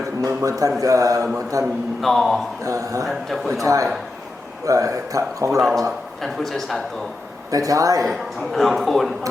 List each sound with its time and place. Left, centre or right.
0.2 s a man's voice: right
2.0 s a woman's voice: centre
2.6 s speech: right
3.1 s a woman's voice: centre
3.6 s speech: right
6.2 s a woman's voice: centre
7.5 s a man's voice: right
8.0 s a woman's voice: centre